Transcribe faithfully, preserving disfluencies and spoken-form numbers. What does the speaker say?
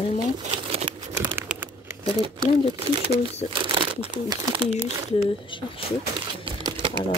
Vraiment, il y avait plein de petites choses. Il, faut, il suffit juste de chercher. Alors.